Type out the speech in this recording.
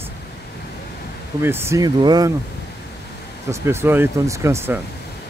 Comecinho do ano, essas pessoas aí estão descansando.